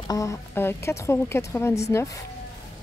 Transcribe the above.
À 4,99 €.